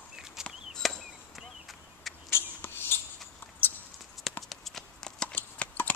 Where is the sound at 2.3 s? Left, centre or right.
Left.